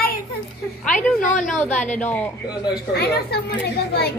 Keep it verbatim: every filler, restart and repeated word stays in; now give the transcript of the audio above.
I do not know that at all. I know someone that goes like.